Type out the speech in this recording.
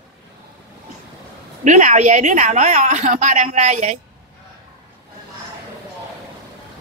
Đứa nào vậy? Đứa nào nói ba đang ra vậy?